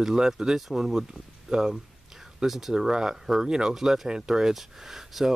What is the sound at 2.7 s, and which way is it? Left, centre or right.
Speech, centre.